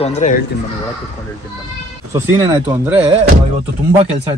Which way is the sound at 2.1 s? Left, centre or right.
Centre.